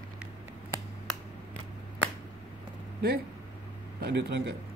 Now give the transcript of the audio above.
Ni tak ada terangkat.